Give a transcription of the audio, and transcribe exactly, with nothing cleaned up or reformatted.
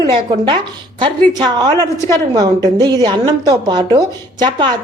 లేకుండా కర్రీ చాలా రుచికరంగా ఉంటుంది. ఇది అన్నంతో పాటు చపాతి.